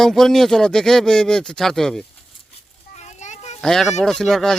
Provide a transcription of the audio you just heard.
উপরে নিয়ে চলো, দেখে ছাড়তে হবে। আর একটা বড় সিলভার কাপ।